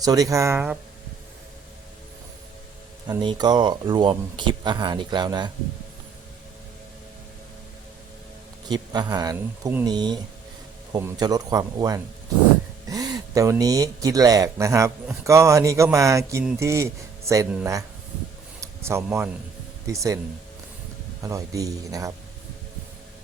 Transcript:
สวัสดีครับ อันนี้ก็รวมคลิปอาหารอีกแล้วนะ คลิปอาหารพรุ่งนี้ผมจะลดความอ้วน แต่วันนี้กินแหลกนะครับ ก็อันนี้ก็มากินที่เซนนะ แซลมอนที่เซน อร่อยดีนะครับ